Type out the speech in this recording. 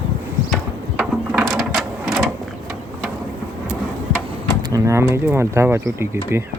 અને આમે જો ધાવા ચોટી ગઈ ભે.